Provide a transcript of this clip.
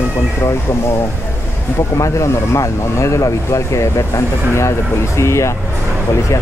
Un control como un poco más de lo normal, ¿no? No es de lo habitual que ver tantas unidades de policía, policías.